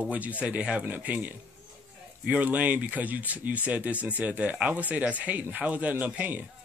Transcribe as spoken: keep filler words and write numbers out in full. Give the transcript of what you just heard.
Would you say they have an opinion? You're lame because you you said this and said that. I would say that's hating. How is that an opinion?